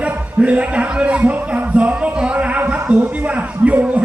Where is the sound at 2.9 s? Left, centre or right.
Centre.